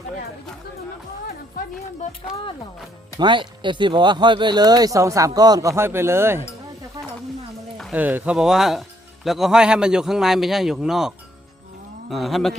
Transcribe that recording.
ก้อนนี้มันเบิดก้อนเหรอ ไม่ FC บอกว่าห้อยไปเลยสองสามก้อนก็ห้อยไปเลย จะค่อยเอาขึ้นมามาเลย เออเขาบอกว่า แล้วก็ห้อยให้มันอยู่ข้างในไม่ใช่อยู่ข้างนอก ให้มัน